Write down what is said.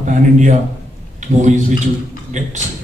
Pan India movies which gets.